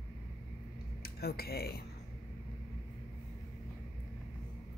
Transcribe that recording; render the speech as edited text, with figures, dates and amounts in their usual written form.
Okay.